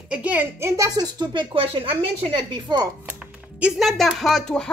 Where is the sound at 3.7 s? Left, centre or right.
Centre.